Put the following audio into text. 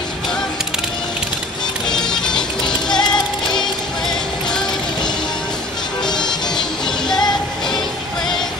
Come true. If you let me surrender you. If you let me surrender.